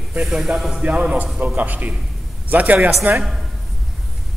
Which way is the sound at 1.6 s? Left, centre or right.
Right.